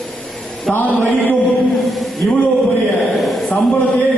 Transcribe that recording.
தான் வகிக்கும் இவ்வளவு பெரிய சம்பளத்தையே.